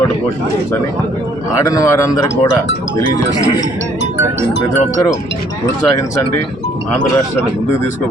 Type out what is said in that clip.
పోషించవచ్చని ఆడని వారందరికీ కూడా తెలియజేస్తూ దీన్ని ప్రతి ఒక్కరూ ప్రోత్సహించండి. ఆంధ్ర రాష్ట్రాన్ని ముందుకు తీసుకో.